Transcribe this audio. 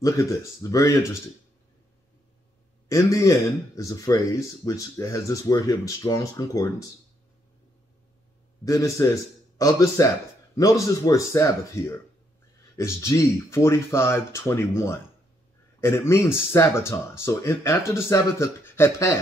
Look at this. It's very interesting. In the end is a phrase which has this word here with Strong's Concordance. Then it says, of the Sabbath. Notice this word Sabbath here is G4521. And it means Sabbaton. So after the Sabbath had passed,